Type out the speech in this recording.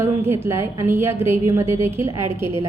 करून घेतला आहे आणि या ग्रेव्हीमध्ये देखील ॲड केलेला.